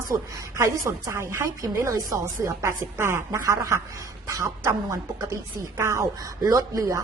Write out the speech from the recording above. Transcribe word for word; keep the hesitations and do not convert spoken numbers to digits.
สุด ใครที่สนใจให้พิมพ์ได้เลยสอเสือ แปดสิบแปด นะคะ รหัสทับจำนวนปกติ สี่สิบเก้า ลดเหลือ